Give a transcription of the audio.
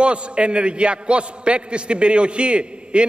Ενεργειακός παίκτης στην περιοχή. Είναι.